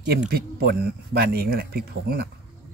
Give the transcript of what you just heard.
จิ้มพริกป่นบ้านเองนั่นแหละพริกผงเนาะ